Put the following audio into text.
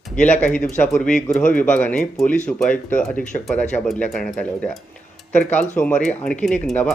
गेल्या काही दिवसापूर्वी गृह विभागाने पोलीस उपायुक्त अधीक्षक पदाच्या बदल्या करण्यात आल्या होत्या. तर काल सोमवारी आणखीन एक नवा.